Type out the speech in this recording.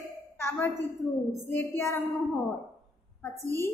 કાબર ચિત્રું સ્લેટિયા રંગનું હોય. પછી.